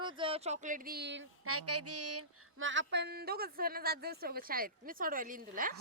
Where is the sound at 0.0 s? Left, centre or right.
Centre.